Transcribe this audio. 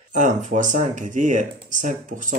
1 fois 5 هذه 5%.